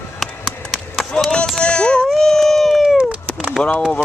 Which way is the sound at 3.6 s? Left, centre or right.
Left.